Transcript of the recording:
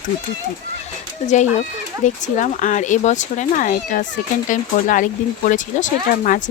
তু তু তু। তো যাই হোক, দেখছিলাম। আর এবছরে না এটা সেকেন্ড টাইম পড়লো, আরেকদিন পড়েছিল, সেটা মাঝ।